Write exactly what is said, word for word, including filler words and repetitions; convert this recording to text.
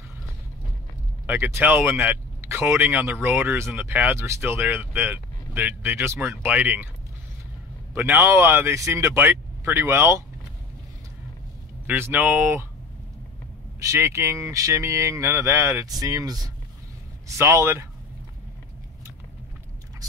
I could tell when that coating on the rotors and the pads were still there that they, they just weren't biting. But now uh, they seem to bite pretty well. There's no shaking, shimmying, none of that. It seems solid.